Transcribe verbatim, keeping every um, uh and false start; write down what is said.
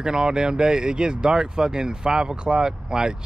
Working all damn day. It gets dark fucking five o'clock, like.